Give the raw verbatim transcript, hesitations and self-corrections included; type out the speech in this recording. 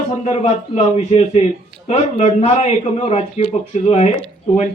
संदर्भातला विषय असेल तर लढणारा एकमेव राजकीय पक्ष जो आहे तो.